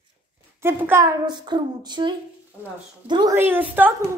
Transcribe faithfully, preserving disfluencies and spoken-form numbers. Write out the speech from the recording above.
Ти поки розкручуй. А на що? Другий листок.